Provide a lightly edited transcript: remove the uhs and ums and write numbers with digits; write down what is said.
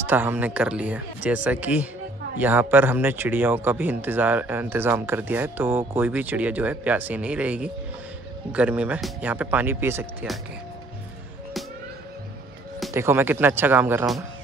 हमने कर लिया है। जैसा कि यहाँ पर हमने चिड़ियाओं का भी इंतज़ाम कर दिया है, तो कोई भी चिड़िया जो है प्यासी नहीं रहेगी गर्मी में, यहाँ पे पानी पी सकती है आके। देखो मैं कितना अच्छा काम कर रहा हूँ ना।